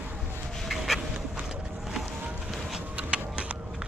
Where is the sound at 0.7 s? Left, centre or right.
Centre.